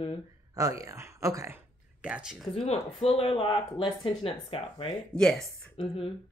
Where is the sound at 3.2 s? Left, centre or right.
Left.